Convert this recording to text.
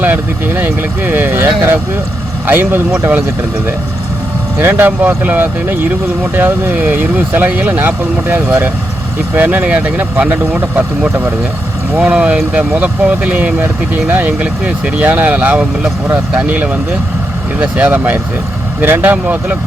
எடுத்துக்கிட்டிங்கன்னா எங்களுக்கு ஏக்கராவுக்கு 50 மூட்டை விளைஞ்சிட்டு இருந்தது. இரண்டாம் போகத்தில் பார்த்தீங்கன்னா 20 மூட்டையாவது, 20 சலகையில் 40 மூட்டையாவது வரும். இப்போ என்னென்னு கேட்டிங்கன்னா 12 மூட்டை 10 மூட்டை வருது. இந்த மொத போகத்துலேயும் எடுத்துக்கிட்டிங்கன்னா எங்களுக்கு சரியான லாபம் இல்லை. பூரா தண்ணியில் வந்து இதை சேதமாயிருச்சு. இது ரெண்டாம் போகத்தில்.